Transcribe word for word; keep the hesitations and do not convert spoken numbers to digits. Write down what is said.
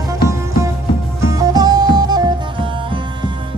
(no speech)